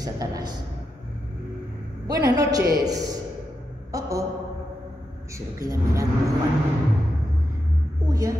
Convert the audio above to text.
Satanás. Buenas noches. Oh, oh. Y se lo queda mirando Juan. Uy, ya.